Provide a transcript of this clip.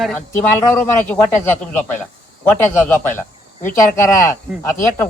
आणि ती मला राव म्हणायची, गोट्यात जा तुम्ही झोपायला, गोट्यात जा झोपायला. विचार करा आता एकटं.